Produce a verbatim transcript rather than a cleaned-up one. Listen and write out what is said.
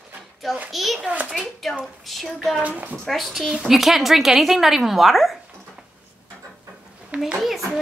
Don't eat, don't drink, don't chew gum, brush teeth. You can't drink anything, not even water? Maybe it's